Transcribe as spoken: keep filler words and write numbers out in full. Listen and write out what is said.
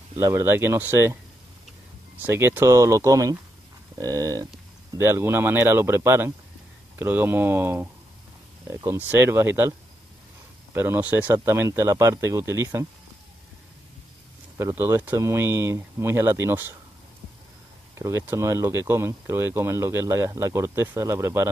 La verdad que no sé. Sé que esto lo comen, eh, de alguna manera lo preparan, creo que como eh, conservas y tal, pero no sé exactamente la parte que utilizan. Pero todo esto es muy, muy gelatinoso. Creo que esto no es lo que comen, creo que comen lo que es la, la corteza, la preparan.